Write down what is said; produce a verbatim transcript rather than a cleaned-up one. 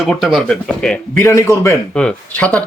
করতে পারবেন। ওকে। বিরিয়ানি করবেন, হুম। সাত আট।